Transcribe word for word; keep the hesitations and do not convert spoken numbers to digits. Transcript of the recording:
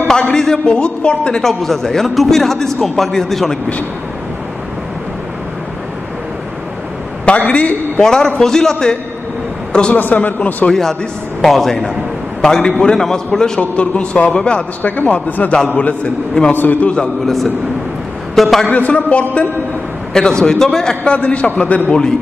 পাগড়ি যে বহুত পড়তেন এটাও বোঝা যায়, কেন টুপির হাদিস কম, পাগড়ির হাদিস অনেক বেশি। পাগড়ি পড়ার ফজিলতে রাসূলুল্লাহ সাল্লাল্লাহু আলাইহি ওয়াসাল্লামের কোনো সহিহ হাদিস পাওয়া যায় না। পাগড়ি পরে নামাজ পড়লে সত্তর গুণ সওয়াব হবে, হাদিসটাকে মুহাদ্দিসরা জাল বলেছেন, ইমাম সুয়ুতিও জাল বলেছেন। তো পাগড়ি রাসূলুল্লাহ পড়তেন এটা সহি। তবে একটা জিনিস আপনাদের বলি।